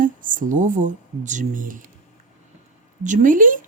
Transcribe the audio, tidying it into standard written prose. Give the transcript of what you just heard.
Слово джміль. Джмелі.